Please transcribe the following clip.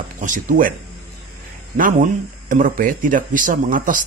Konstituen. Namun, MRP tidak bisa mengatas.